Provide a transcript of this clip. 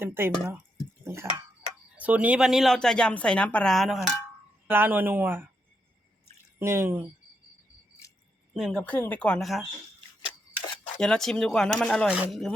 เต็มๆเนาะนี่ค่ะ สูตรนี้วันนี้เราจะยำใส่น้ำปลาร้าเนาะค่ะปลาร้านัวๆหนึ่งกับครึ่งไปก่อนนะคะ เดี๋ยวเราชิมดูก่อนว่ามันอร่อยหรือ